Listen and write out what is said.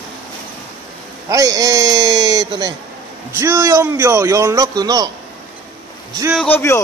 はい、14秒46の15秒。